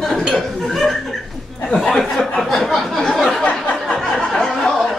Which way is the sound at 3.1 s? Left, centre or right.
Centre.